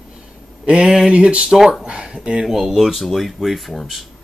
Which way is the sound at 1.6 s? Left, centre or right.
Centre.